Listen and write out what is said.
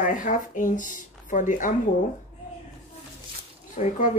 By half inch for the armhole. So you curve